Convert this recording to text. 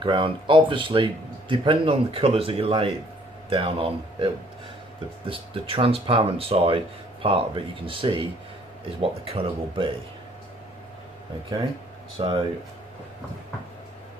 Ground. Obviously, depending on the colours that you lay it down on, the transparent side part of it you can see is what the colour will be. Okay, so.